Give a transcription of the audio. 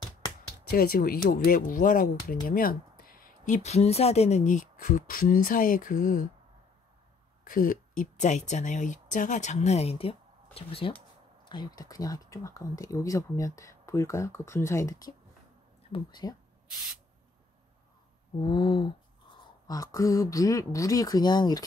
제가 지금 이거 왜 우아라고 그랬냐면 이 분사되는 이 그 분사의 그 입자 있잖아요. 입자가 장난 아닌데요. 자, 보세요. 아, 여기다 그냥 하기 좀 아까운데 여기서 보면 보일까요? 그 분사의 느낌? 한번 보세요. 오, 아, 그 물이 그냥 이렇게.